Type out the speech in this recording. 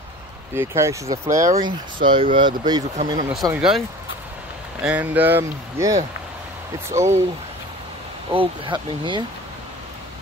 The acacias are flowering, so the bees will come in on a sunny day. And yeah, it's all happening here.